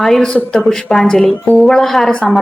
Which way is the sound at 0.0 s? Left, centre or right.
Centre.